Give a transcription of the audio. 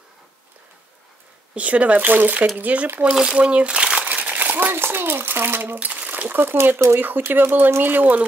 Еще давай пони искать. Где же пони, пони? Больше нет, по-моему. Как нету? Их у тебя было миллион.